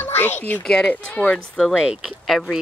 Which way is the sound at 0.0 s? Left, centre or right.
Left.